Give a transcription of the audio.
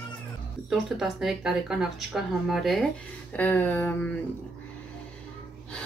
Տորթը 13 տարեկան աղջկա համար է։